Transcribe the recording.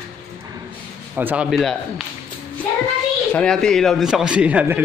O, sa kabila. Sana natin ilaw dun sa kusina.